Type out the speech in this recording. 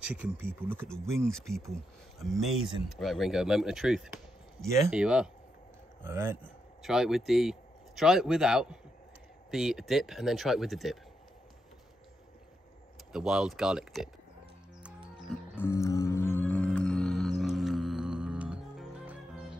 Chicken, people. Look at the wings, people. Amazing. Right, Ringo, moment of truth. Yeah? Here you are. All right. Try it without the dip, and then try it with the dip. The wild garlic dip.